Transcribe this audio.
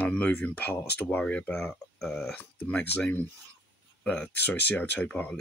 No moving parts to worry about. The magazine, sorry, CO2 part.